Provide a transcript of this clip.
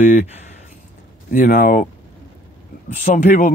You know, some people